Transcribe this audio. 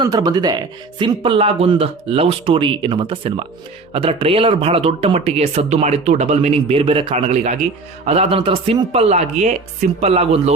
ನಂತರ ಬಂದಿದೆ ಸಿಂಪಲ್ ಆಗಿ ಒಂದು ಲವ್ ಸ್ಟೋರಿ ಎನ್ನುವಂಥ ಸಿನಿಮಾ. ಅದರ ಟ್ರೇಲರ್ ಬಹಳ ದೊಡ್ಡ ಮಟ್ಟಿಗೆ ಸದ್ದು ಮಾಡಿತ್ತು, ಡಬಲ್ ಮೀನಿಂಗ್ ಬೇರೆ ಬೇರೆ ಕಾರಣಗಳಿಗಾಗಿ. ಅದಾದ ನಂತರ ಸಿಂಪಲ್ ಆಗಿ ಒಂದು ಲವ್.